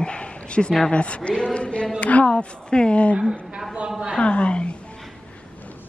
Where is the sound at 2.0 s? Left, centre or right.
Left.